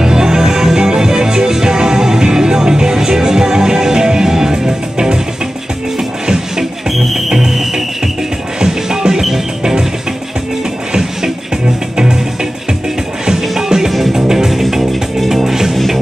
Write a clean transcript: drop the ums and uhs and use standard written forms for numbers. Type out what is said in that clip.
I'm gonna get you back. I'm gonna get you back.